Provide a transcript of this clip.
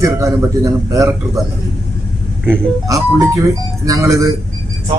തീർക്കാനും പറ്റിയ ഞങ്ങൾ ഡയറക്ടർ തന്നെ. ആ പുള്ളിക്ക് ഞങ്ങളിത്.